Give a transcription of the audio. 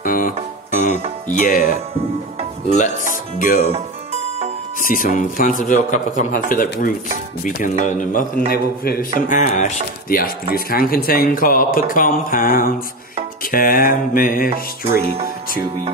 Yeah. Let's go. See some plants absorb copper compounds through their roots. We can learn them up and they will produce some ash. The ash produced can contain copper compounds. Chemistry to be.